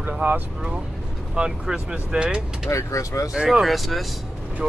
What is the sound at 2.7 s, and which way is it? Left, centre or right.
Speech, left.